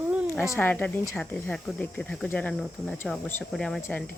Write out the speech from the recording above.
আর সারাটা দিন সাথে থাকো, দেখতে থাকো। যারা নতুন আছে অবশ্য করে আমার চ্যানেলটি।